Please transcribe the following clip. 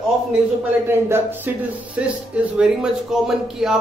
Of nasopalatine duct cyst is very much common कि आप